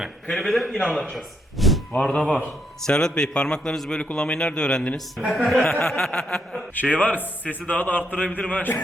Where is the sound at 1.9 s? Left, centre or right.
Left.